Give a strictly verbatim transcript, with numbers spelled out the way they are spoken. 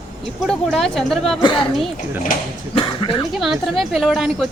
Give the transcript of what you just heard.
ఇప్పుడు కూడా చంద్రబాబు గారిని పెళ్లికి మాత్రమే పిలవడానికి.